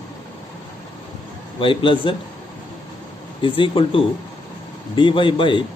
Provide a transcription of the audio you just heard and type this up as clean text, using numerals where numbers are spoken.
Y plus z is equal to dy by.